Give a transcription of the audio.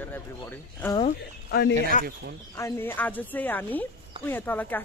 अनि आज चाहिँ हामी उहाँ तल।